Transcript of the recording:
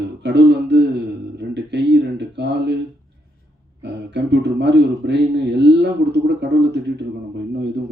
கடவுள் வந்து ரெண்டு கை, ரெண்டு கால், கம்ப்யூட்டர் மாதிரி ஒரு பிரெயின் எல்லாம் கொடுத்து கூட கடவுளை திட்டிகிட்டு இருக்கோம் நம்ம. இன்னும் எதுவும்.